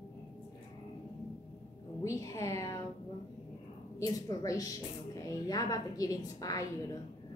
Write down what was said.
We have inspiration, okay? Y'all about to get inspired.